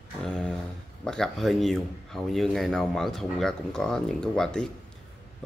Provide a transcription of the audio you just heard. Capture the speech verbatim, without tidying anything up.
À, bắt gặp hơi nhiều, hầu như ngày nào mở thùng ra cũng có những cái họa tiết.